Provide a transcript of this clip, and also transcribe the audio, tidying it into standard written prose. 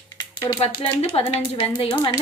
ஒரு 10லேருந்து 15 வெந்தயம்.